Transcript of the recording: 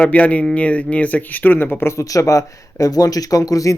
Zarabianie nie jest jakieś trudne, po prostu trzeba włączyć konkurs.